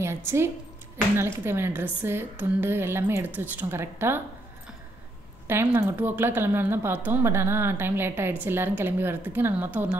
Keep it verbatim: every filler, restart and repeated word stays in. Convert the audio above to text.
ஆச்சு. ரெண்டு நாளைக்கு தேவையான ட்ரெஸ்ஸு, துண்டு எல்லாமே எடுத்து வச்சிட்டோம் கரெக்டாக. டைம் நாங்கள் டூ ஓ கிளாக் கிளம்பலான்னு தான் பார்த்தோம். பட் ஆனால் டைம் லேட் ஆகிடுச்சு எல்லோரும் கிளம்பி வரதுக்கு. நாங்கள் மொத்தம் ஒரு.